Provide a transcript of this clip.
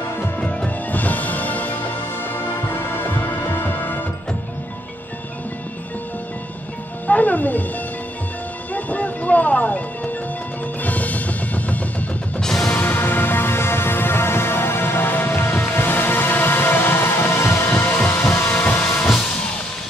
Enemy, it is live.